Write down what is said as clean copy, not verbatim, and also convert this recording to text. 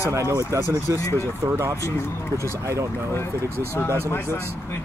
And I know it doesn't exist. There's a third option, which is I don't know if it exists or doesn't exist.